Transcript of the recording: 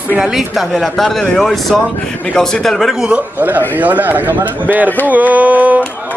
Finalistas de la tarde de hoy son mi causita el Vergudo. Hola, hola a la cámara. Verdugo.